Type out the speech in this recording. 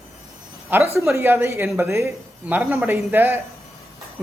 அரசு மரியாதை என்பது மரணமடைந்த.